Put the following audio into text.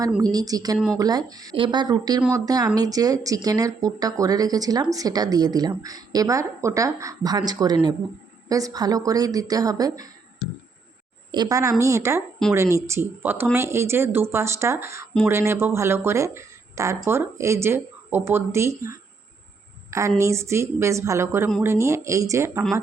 Mini chicken Mughlai. এবার রুটির মধ্যে আমি যে চিকেনের পুরটা করে রেখেছিলাম সেটা দিয়ে দিলাম। এবার ওটা ভাঁজ করে নেব, বেশ ভালো করেই দিতে হবে। এবার আমি এটা মুড়ে নিচ্ছি। প্রথমে এই যে দুপাশটা মুড়ে নেব ভালো করে, তারপর এই যে ওপর দিক আর নিচ দিক বেশ ভালো করে মুড়ে নিয়ে এই যে আমার।